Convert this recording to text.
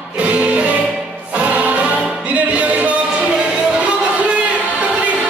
미래를 향해서 출발해주세요. 뜨거운 박수를 부탁드리겠습니다.